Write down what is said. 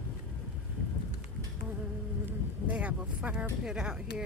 They have a fire pit out here.